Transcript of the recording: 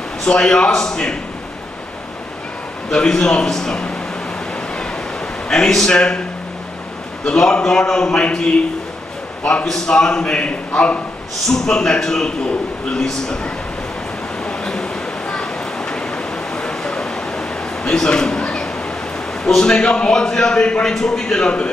So I asked him the reason of his coming. And he said, the Lord God Almighty Pakistan में अब supernatural को release कर रहा है। नहीं समझ। उसने कहा मौजज़ा एक बड़ी छोटी जगह पर।